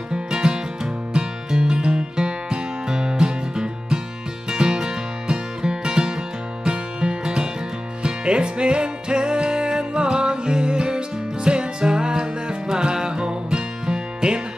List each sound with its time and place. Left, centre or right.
0.1 s music: centre